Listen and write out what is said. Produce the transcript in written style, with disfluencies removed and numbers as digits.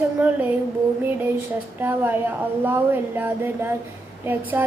ആകാശങ്ങളുടെയും ഭൂമിയുടെയും സ്രഷ്ടാവായ അല്ലാഹു അല്ലാതെ ഞാൻ.